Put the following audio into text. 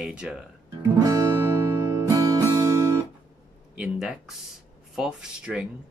Major. Index, fourth string,